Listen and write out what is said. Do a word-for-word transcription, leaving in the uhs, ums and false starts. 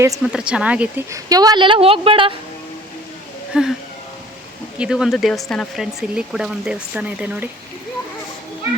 Place ಮಾತ್ರ ಚೆನ್ನಾಗೈತಿ. ಯವ್ವ, ಅಲ್ಲೆಲ್ಲ ಹೋಗ್ಬೇಡ. ಇದು ಒಂದು ದೇವಸ್ಥಾನ ಫ್ರೆಂಡ್ಸ್. ಇಲ್ಲಿ ಕೂಡ ಒಂದು ದೇವಸ್ಥಾನ ಇದೆ ನೋಡಿ.